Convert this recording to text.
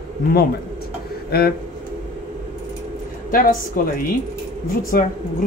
Moment. Teraz z kolei wrócę.